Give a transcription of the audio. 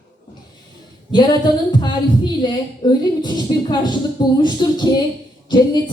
Yaradan'ın tarifiyle öyle müthiş bir karşılık bulmuştur ki cennet.